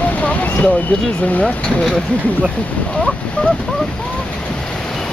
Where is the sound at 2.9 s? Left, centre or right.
Centre.